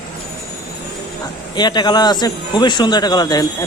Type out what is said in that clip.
এই একটা কালার আছে, খুবই সুন্দর একটা কালার দেখেন।